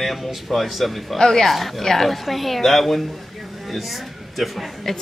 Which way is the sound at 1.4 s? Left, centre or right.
Centre.